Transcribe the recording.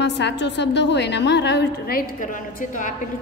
સાચો શબ્દ હોય એનામાં રાઈટ કરવાનો છે. તો આપેલું.